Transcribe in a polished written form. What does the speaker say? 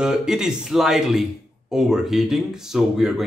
It is slightly overheating, so we are going